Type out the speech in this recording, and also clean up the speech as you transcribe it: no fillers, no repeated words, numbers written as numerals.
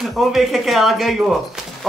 Vamos ver o que que ela ganhou.